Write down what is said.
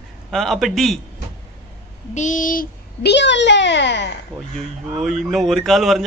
அப்ப D. D, டியும் இல்ல. ஐயோ, இன்னும் ஒரு கால் வரைஞ்சா.